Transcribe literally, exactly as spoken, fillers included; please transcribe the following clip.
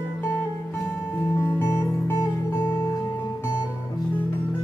(no speech)